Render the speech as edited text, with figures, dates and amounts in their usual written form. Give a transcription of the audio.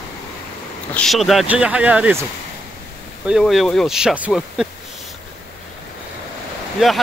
Xecceɣ-d ɛeǧǧa ya ḥaya réseau. Aywa, aywa, aywa, ccaɛ swa. Ya.